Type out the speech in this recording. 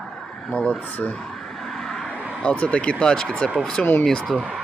Молодці. А оце такі тачки, це по всьому місту.